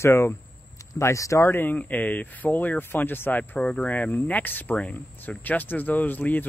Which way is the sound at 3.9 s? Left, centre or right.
Left.